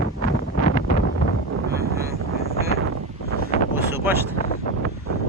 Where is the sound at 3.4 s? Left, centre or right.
Centre.